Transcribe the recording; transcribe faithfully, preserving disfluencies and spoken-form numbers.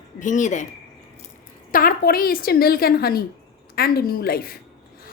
ভেঙে দেয়। তারপরেই এসছে milk and honey and new life.